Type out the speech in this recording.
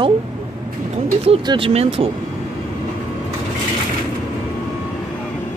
Don't be so judgmental.